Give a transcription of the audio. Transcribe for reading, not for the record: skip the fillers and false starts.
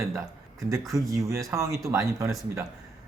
된다. 근데 그 이후에 상황이 또 많이 변했습니다.